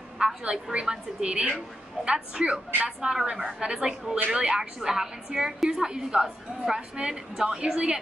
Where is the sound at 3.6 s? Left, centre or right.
Centre.